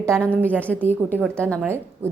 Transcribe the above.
കിട്ടാനൊന്നും വിചാരിച്ച് തീ കൂട്ടി കൊടുത്താൽ നമ്മൾ.